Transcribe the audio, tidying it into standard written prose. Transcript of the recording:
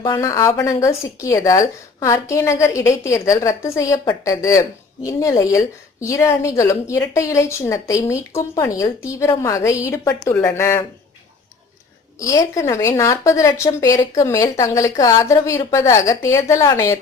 தொடர்பான ஆவணங்கள் சிக்கியதால் ஆர்.கே. நகர் இடைத்தேர்தல் ரத்து செய்யப்பட்டது. இந்நிலையில் இரு அணிகளும் இரட்டை இலை சின்னத்தை மீட்கும் பணியில் தீவிரமாக ஈடுபட்டுள்ளன. ஏற்கனவே 40 லட்சம் பேருக்கு மேல் தங்களுக்கு ஆதரவு இருப்பதாக தேர்தல் ஆணையத்தில்.